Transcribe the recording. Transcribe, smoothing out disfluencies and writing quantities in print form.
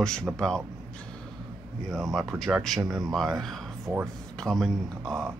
About, you know, my projection and my forthcoming.